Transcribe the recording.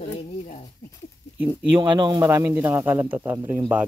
Manila. Yung ano, ang maraming hindi nakakalam, Tatandro, yung bago.